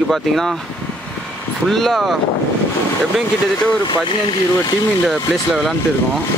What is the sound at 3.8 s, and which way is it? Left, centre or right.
Speech, left.